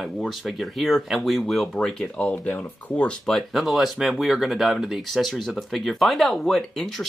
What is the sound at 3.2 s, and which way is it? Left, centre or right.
Speech, centre.